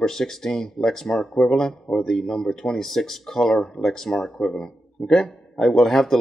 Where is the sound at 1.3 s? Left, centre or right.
Centre.